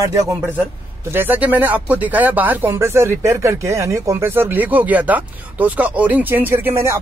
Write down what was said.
दिया कंप्रेसर। तो जैसा कि मैंने आपको दिखाया बाहर कंप्रेसर रिपेयर करके, यानी कंप्रेसर लीक हो गया था तो उसका ओरिंग चेंज करके मैंने।